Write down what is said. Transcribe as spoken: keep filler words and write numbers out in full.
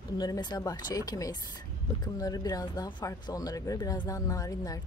Bunları mesela bahçeye ekemeyiz. Bakımları biraz daha farklı onlara göre. Biraz daha narinler.